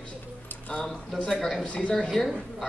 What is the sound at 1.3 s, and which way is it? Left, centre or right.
Speech, centre.